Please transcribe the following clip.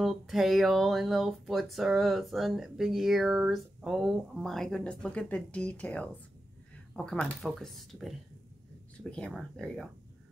Little tail and little footsies and big ears. Oh my goodness, look at the details. Oh, come on, focus, stupid, stupid camera. There you go.